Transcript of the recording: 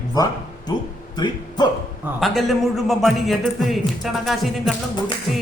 1 2 3 4. പകല് മുഴുവൻ പണിയെടുത്ത് കിട്ടണ കാശിനും കള്ളും കുടിച്ച്.